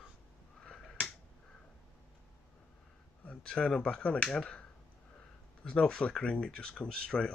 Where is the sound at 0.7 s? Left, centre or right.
Centre.